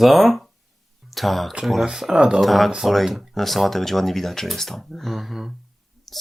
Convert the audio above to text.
Tak, polej. A, dobra. Tak, polej. Na sałatę będzie ładnie widać, że jest tam.